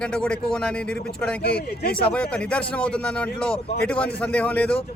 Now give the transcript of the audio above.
కంటే కూడా ఎక్కువ ఉన్నాయని నిరూపించుకోవడానికి ఈ సభ యొక్క నిదర్శనం అవుతుందన్న దాంట్లో ఎటువంటి సందేహం లేదు.